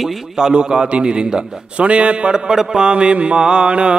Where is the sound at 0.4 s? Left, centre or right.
Right.